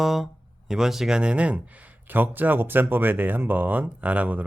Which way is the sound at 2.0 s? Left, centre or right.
Right.